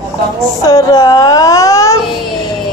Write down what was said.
Sarap!